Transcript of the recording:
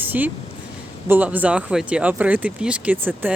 Була в захваті, а пройти пішки — це те.